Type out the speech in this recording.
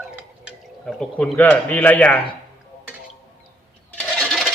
สรรพคุณก็ดีหลายอย่าง